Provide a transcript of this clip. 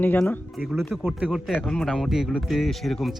কেন? এগুলোতে করতে করতে এখন মোটামুটি এগুলোতে সেরকম।